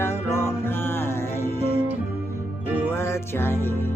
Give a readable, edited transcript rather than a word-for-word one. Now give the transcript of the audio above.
งร้องไห้ หัวใจ